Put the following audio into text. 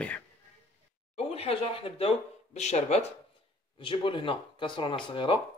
أول حاجة راح نبداو بالشربات. نجيبوا لهنا كاسرونه صغيرة.